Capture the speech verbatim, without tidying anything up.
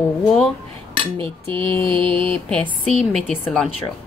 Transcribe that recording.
Mete pèsi, mete cilantro.